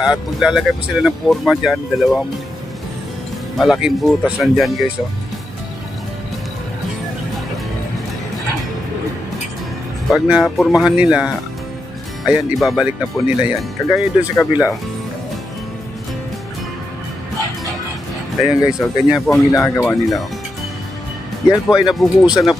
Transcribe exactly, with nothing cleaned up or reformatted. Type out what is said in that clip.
At maglalagay pa sila ng forma dyan, dalawang malaking butas nandyan guys. Oh. Pag napurmahan nila, ayan, ibabalik na po nila yan. Kagaya doon sa kabila. Oh. Ayan guys, oh, ganyan po ang ginagawa nila. Oh. Yan po ay nabuhusan na.